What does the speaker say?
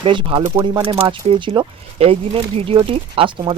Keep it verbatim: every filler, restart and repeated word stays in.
বেশ ভালো পরিমাণে মাছ পেয়েছিল। এই দিনের ভিডিওটি আজ তোমাদের।